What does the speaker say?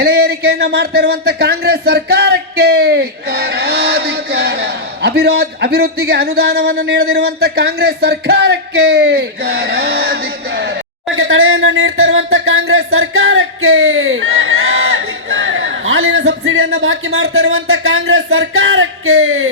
ಬೆಲೆ ಏರಿಕೆಯನ್ನ ಮಾಡ್ತಾ ಇರುವಂತ ಕಾಂಗ್ರೆಸ್ ಸರ್ಕಾರಕ್ಕೆ, ಅಭಿವೃದ್ಧಿಗೆ ಅನುದಾನವನ್ನು ನೀಡದಿರುವಂತ ಕಾಂಗ್ರೆಸ್ ಸರ್ಕಾರಕ್ಕೆ, ತಡೆಯನ್ನ ನೀಡ್ತಾ ಇರುವಂತ ಕಾಂಗ್ರೆಸ್ ಸರ್ಕಾರಕ್ಕೆ, ಹಾಲಿನ ಸಬ್ಸಿಡಿಯನ್ನ ಬಾಕಿ ಮಾಡ್ತಾ ಇರುವಂತ ಕಾಂಗ್ರೆಸ್ ಸರ್ಕಾರಕ್ಕೆ.